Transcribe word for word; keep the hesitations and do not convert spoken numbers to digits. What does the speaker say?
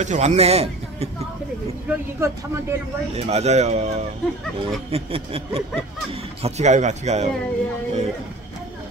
지하철 왔네. 그래, 이거 이거 타면 되는 거예요? 예, 맞아요. 예. 같이 가요, 같이 가요. 예, 예, 예.